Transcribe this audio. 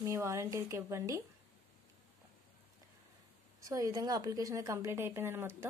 మీ వాలంటీర్కి ఇవ్వండి. సో ఈ విధంగా అప్లికేషన్ కంప్లీట్ అయిపోయిందని మొత్తం.